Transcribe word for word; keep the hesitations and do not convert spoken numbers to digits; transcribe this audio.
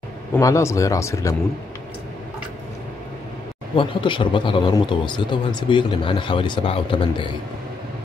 ومعلقة صغيرة عصير ليمون. وهنحط الشربات على نار متوسطة وهنسيبه يغلي معانا حوالي سبعة أو تمن دقايق.